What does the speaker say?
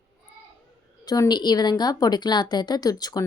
చూడండి, ఈ విధంగా పొడి క్లాత్ అయితే తుడుచుకున్నాను.